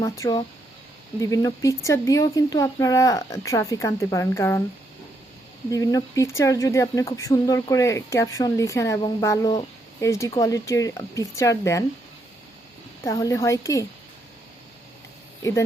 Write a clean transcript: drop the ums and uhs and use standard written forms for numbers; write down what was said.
মাত্র বিভিন্ন পিকচার দিয়েও কিন্তু আপনারা ট্রাফিক আনতে পারেন, কারণ বিভিন্ন পিকচার যদি আপনি খুব সুন্দর করে ক্যাপশন লিখেন এবং ভালো এইচডি কোয়ালিটির পিকচার দেন, তাহলে হয় কি।